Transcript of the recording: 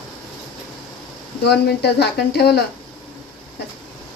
2 मिनटं झाकण ठेवलं.